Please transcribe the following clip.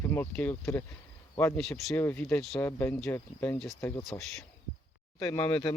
Moltkiego, które ładnie się przyjęły. Widać, że będzie z tego coś. Tutaj mamy te